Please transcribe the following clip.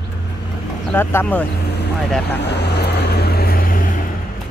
HS80 ngoài đẹp nè.